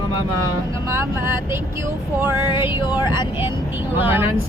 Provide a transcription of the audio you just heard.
Mama. Mga mama, thank you for your unending love. Mama Nancy.